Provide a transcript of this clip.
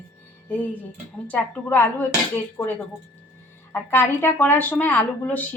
এই যে আমি 4 টুকরো আলু একটু গ্রেট করে দেবো। আর কারিটা করার সময় আলুগুলো।